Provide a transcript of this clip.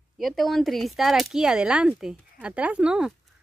Yo te voy a entrevistar aquí adelante, atrás no.